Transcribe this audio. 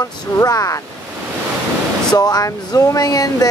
Ran. So I'm zooming in.